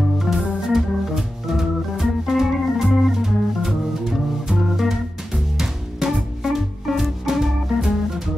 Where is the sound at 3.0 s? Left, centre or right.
Centre.